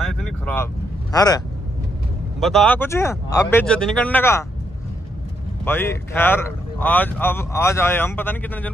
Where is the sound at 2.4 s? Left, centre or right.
Centre.